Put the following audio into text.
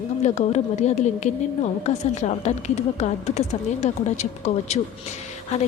రంగంలో గౌరవ మర్యాదలు ఇంకెన్నెన్నో అవకాశాలు రావడానికి ఇది ఒక అద్భుత సమయంగా కూడా చెప్పుకోవచ్చు.